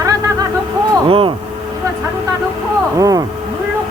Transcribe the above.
자라다가 놓고 이거 자루다 놓고 물.